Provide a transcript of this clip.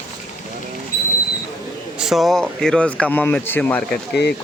So ఈరోజు ఖమ్మం మిర్చి మార్కెట్కి.